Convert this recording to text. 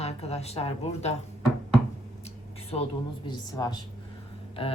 Arkadaşlar, burada küs olduğunuz birisi var.